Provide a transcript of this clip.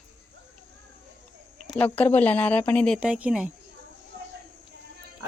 लवकर बोला, नारळ पाणी देताय की नाही?